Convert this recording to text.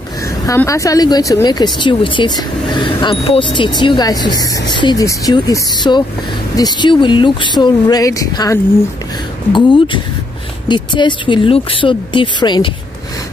I'm actually going to make a stew with it and post it. You guys will see the stew will look so red and good. The taste will look so different.